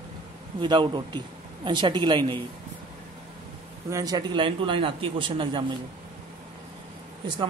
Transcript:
Without OT। NCERT की line है ये, क्योंकि एनसीईआरटी की line to line आती है क्वेश्चन एग्जाम में। जो इसका।